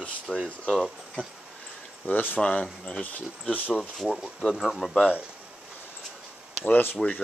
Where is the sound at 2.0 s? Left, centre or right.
Left.